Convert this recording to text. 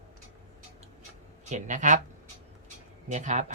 เห็นนะครับ เนี่ยครับ